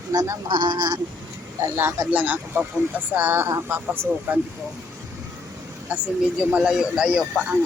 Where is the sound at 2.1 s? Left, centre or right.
Right.